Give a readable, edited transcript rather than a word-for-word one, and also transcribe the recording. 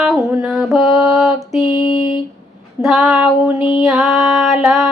भक्ती धावूनी आला.